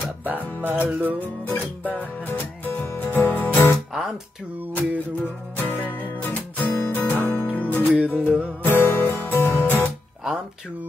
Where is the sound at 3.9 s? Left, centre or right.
Centre.